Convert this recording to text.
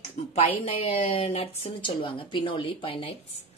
By நட்ஸ்ன்னு சொல்லுவாங்க, பினோலி by nuts.